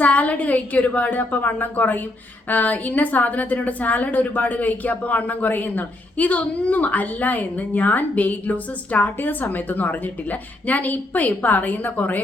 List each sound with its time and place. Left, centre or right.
0.0 s a woman's voice: left